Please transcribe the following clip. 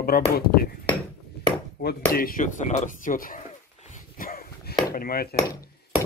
Обработки. Вот где еще цена растет. Понимаете?